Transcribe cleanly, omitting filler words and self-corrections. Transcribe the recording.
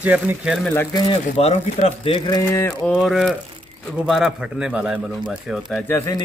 बच्चे अपनी खेल में लग गए हैं, गुब्बारों की तरफ देख रहे हैं और गुब्बारा फटने वाला है, मालूम ऐसे होता है। जैसे ही।